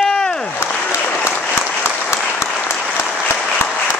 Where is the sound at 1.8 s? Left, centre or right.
Left.